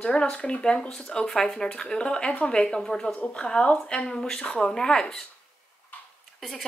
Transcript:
En als ik er niet ben, kost het ook €35. En van Wehkamp wordt wat opgehaald. En we moesten gewoon naar huis. Dus ik